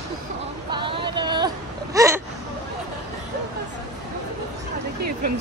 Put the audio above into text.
Para! Olha aqui, pra.